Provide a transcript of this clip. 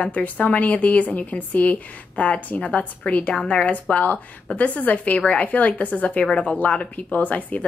Been through so many of these, and you can see that, you know, that's pretty down there as well. But this is a favorite. I feel like this is a favorite of a lot of people's. I see